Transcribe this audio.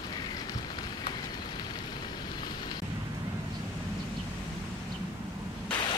(no speech)